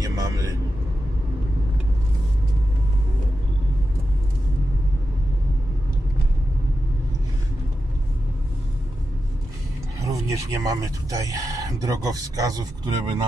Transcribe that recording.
Nie mamy. Również nie mamy tutaj drogowskazów, które by